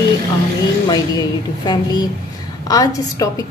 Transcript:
आमीन। My dear YouTube family, आज जिस टॉपिक